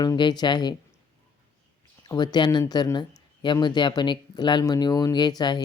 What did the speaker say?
घ्यायचे आहे व त्यानंतरनं यामध्ये आपण एक लाल मणी ओवून घ्यायचा आहे.